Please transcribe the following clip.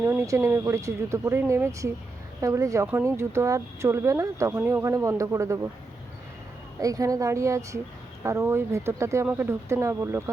আমিও নিচে নেমে পড়েছি, জুতো পরেই নেমেছি। তাই বলি যখনই জুতো আর চলবে না তখনই ওখানে বন্ধ করে দেবো। এইখানে দাঁড়িয়ে আছি, আর ওই ভেতরটাতে আমাকে ঢুকতে না বললো।